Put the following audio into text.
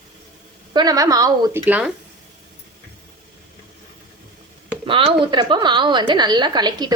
இப்போ நம்ம மாவு ஊற்றிக்கலாம். மாவு ஊற்றுறப்போ மாவு வந்து நல்லா கலக்கிட்டு.